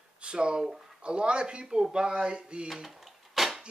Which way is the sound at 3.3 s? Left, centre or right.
Centre.